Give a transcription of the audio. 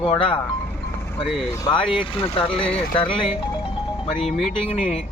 కూడా మరి భారీ ఎత్తున తరలి మరి ఈ మీటింగ్ని.